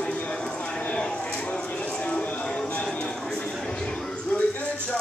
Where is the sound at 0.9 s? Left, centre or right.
Centre.